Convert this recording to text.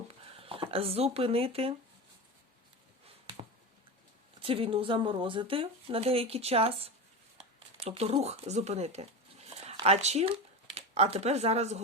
Зупинити цю війну, заморозити на деякий час, тобто рух зупинити. А чим? А тепер зараз.